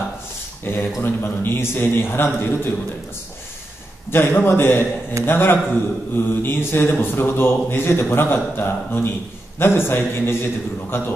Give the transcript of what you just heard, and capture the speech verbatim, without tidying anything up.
えー、この今の二院制にはらんでいるということであります。じゃあ今まで長らく二院制でもそれほどねじれてこなかったのに、なぜ最近ねじれてくるのかと。